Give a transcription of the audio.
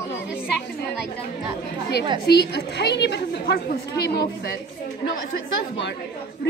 The second one I done that. Yeah, see, a tiny bit of the purples came off it. No, so it does work.